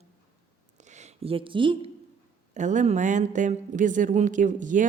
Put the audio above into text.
Які елементи візерунків є